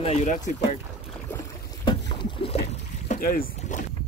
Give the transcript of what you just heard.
Jurassic Park. Guys.